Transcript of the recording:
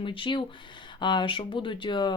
мечів, що будуть.